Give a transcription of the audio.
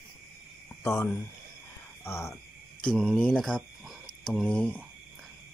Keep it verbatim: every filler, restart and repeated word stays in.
ตอน อกิ่งนี้นะครับ ตรงนี้